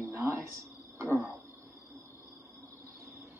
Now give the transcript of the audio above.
Nice girl.